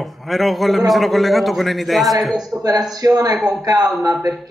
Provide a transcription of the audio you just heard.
Mi sono collegato con AnyDesk. Fare questa operazione con calma perché.